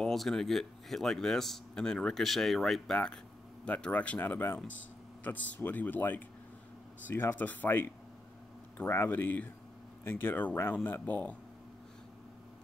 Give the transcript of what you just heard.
Ball's going to get hit like this and then ricochet right back that direction out of bounds. That's what he would like. So you have to fight gravity and get around that ball.